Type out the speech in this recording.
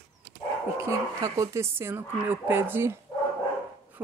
O que tá acontecendo com o meu pé de